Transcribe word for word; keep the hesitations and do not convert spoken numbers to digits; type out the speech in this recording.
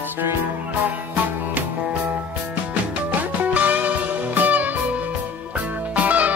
Street.